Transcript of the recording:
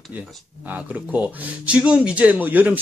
예. 아, 그렇고 지금 이제 뭐 여름.